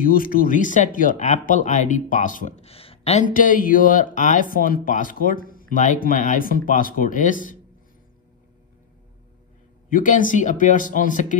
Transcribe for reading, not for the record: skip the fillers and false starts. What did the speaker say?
Used to reset your Apple ID password. Enter your iPhone passcode, like my iPhone passcode is. You can see appears on screen.